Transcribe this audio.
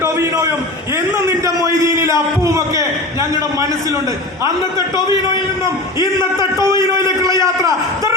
ടൊവിനോയും എന്ന് നിന്റെ മൊയ്തീനിലെ അപ്പുവുമൊക്കെ ഞങ്ങളുടെ മനസ്സിലുണ്ട്. അന്നത്തെ ടൊവിനോയിൽ നിന്നും ഇന്നത്തെ ടൊവിനോയിലേക്കുള്ള യാത്ര.